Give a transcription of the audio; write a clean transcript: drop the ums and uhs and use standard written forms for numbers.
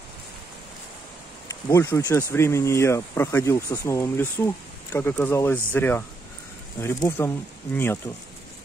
Большую часть времени я проходил в сосновом лесу, как оказалось, зря. Грибов там нету.